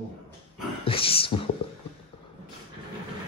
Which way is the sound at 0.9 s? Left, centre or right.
Left.